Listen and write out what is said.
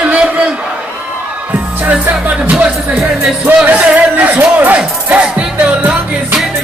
Trying to talk about the horse, it's a headless horse. It's a headless horse. Hey, hey, the longest in the